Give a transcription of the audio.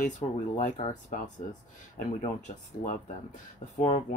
Place where we like our spouses and we don't just love them. The Four of